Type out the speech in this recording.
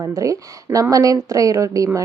ಅಂದ್ರಿ. ನಮ್ಮ ಮನೆ ಹತ್ರ ಇರೋ ಡಿಮಾರ್ಟ್.